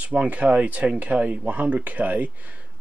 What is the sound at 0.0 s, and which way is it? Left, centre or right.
Speech, right.